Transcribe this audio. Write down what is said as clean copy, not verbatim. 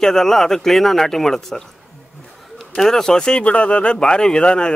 ಅದೆಲ್ಲ ಅದು ಕ್ಲೀನಾಗಿ ನಾಟಿ ಮಾಡುತ್ತೆ ಸರ್. ಅಂದರೆ ಸೊಸಿ ಬಿಡೋದಾದ್ರೆ ಭಾರಿ ವಿಧಾನ ಇದೆ.